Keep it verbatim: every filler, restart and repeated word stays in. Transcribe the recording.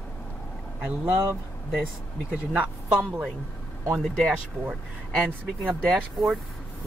I love this because you're not fumbling on the dashboard. And speaking of dashboard,